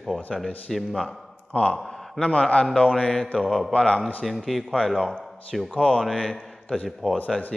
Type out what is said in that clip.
菩萨的心嘛，吼。那么安乐呢，就予别人生起快乐；受苦呢，就是菩萨。